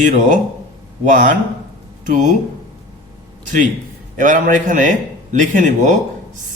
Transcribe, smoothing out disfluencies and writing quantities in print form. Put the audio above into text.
0 1 2 3। এবার আমরা এখানে লিখে নিব।